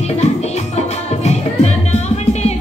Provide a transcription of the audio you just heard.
نانی پواوے۔ نانا ونڈے۔